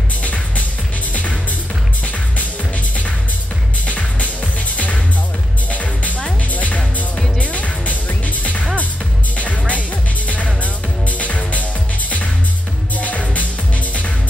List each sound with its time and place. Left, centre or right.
0.2 s music: left
3.8 s music: left
12.9 s music: left